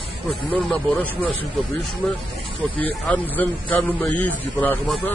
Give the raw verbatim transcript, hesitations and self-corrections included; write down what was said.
Προκειμένου να μπορέσουμε να συνειδητοποιήσουμε ότι αν δεν κάνουμε οι ίδιοι πράγματα,